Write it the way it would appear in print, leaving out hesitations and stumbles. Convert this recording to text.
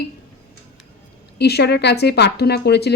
ঈশ্বরের কাছে প্রার্থনা করেছিলেন।